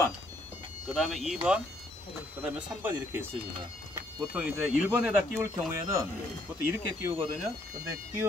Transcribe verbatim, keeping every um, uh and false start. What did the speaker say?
그 다음에 이 번, 그 다음에 삼 번 이렇게 있습니다. 보통 이제 일 번에다 끼울 경우에는 보통 이렇게 끼우거든요. 근데 끼우